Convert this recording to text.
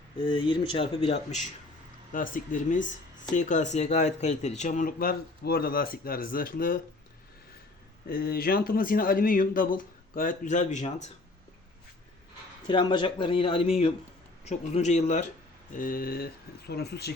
20 x 1.60 lastiklerimiz SKS gayet kaliteli çamurluklar. Bu arada lastikler zırhlı. Jantımız yine alüminyum double. Gayet güzel bir jant. Tren bacakları yine alüminyum. Çok uzunca yıllar sorunsuz şekilde.